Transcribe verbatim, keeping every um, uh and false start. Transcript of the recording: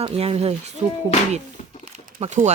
อีหยังเฮ้ยสุขุมวิทมักถั่ว